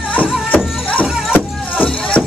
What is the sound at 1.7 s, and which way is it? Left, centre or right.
Music, left.